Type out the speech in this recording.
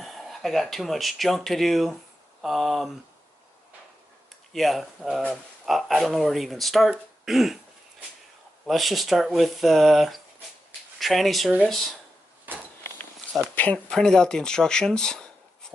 I got too much junk to do. I don't know where to even start. Let's just start with tranny service. So I printed out the instructions.